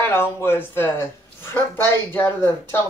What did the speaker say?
On was the front page out of the